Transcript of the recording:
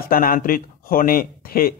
स्थानांतरित होने थे।